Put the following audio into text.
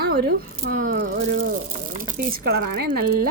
ഒരു പീച്ച് കളറാണ്. നല്ല.